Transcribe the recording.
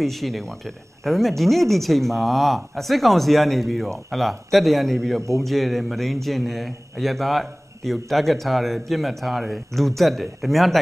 ရှိနေမှာဖြစ်တယ်။ဒါပေမဲ့ဒီနေ့ဒီချိန်မှာစစ်ကောင်စီကနေပြီးတော့ဟလာတက်တရနေပြီးတော့ဘုံကျဲတယ်မရင်းကျင်တယ်အရက်သားဒီကို target ထားတယ်ပြစ်မှတ်ထားတယ်လူသက်တယ်ဓမြတိုက်။